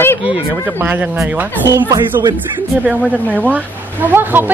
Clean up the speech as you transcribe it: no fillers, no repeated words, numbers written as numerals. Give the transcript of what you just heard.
กี้อย่างเงี้ยมันจะมายังไงวะโคมไฟ Swensen's เนี่ยไปเอามาจากไหนวะ แล้วว่าเขาไป